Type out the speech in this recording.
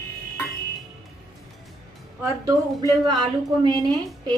और 2 उबले हुए आलू को मैंने